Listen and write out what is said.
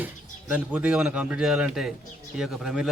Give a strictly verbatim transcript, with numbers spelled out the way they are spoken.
దాన్ని పూర్తిగా మనం కంప్లీట్ చేయాలంటే ఈ యొక్క ప్రమీల.